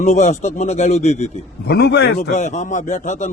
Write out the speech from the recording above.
ભનુભાઈ હસ્તક મને ગાળ્યું દીધી હતી. ભનુભાઈ? ભનુભાઈ હામાં બેઠા હતા.